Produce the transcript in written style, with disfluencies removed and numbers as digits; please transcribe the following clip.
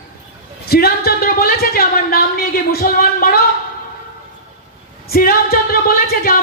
শ্রীরামচন্দ্র বলেছে যে আমার নাম নিয়ে গিয়ে মুসলমান মারো। শ্রীরামচন্দ্র বলেছে যে।